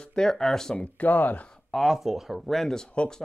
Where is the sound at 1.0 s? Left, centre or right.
Left.